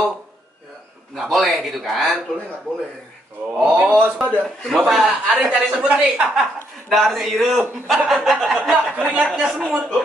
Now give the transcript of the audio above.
Ya. Nggak boleh gitu kan? Sebetulnya nggak boleh. Oh, ada. Bapak Ari cari semut nih. Dar sirup. Nggak, keringatnya semut.